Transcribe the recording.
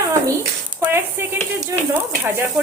আমি কয়েক সেকেন্ডের জন্য ভাজা করে।